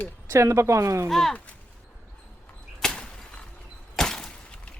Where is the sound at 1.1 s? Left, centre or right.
Centre.